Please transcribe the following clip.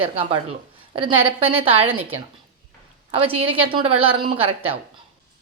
ചേർക്കാൻ പാടുള്ളൂ. ഒരു നിരപ്പനെ താഴെ നിൽക്കണം. അപ്പോൾ ചീരയ്ക്കകത്തും കൂടെ വെള്ളം ഇറങ്ങുമ്പോൾ കറക്റ്റാവും.